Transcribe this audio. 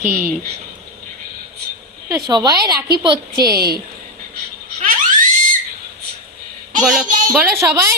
কি সবাই রাখি পড়ছে, বলো বলো সবাই।